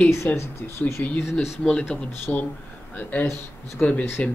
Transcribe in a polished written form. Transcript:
Case sensitive. So if you're using a small letter for this one and S, it's going to be the same.